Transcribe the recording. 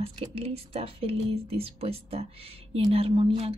Más que lista, feliz, dispuesta y en armonía.